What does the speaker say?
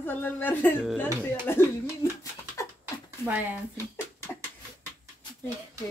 Solo el verde el plato y ya la elimino. Vayan, sí.